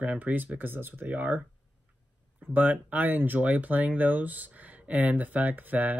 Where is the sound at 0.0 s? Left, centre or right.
Right.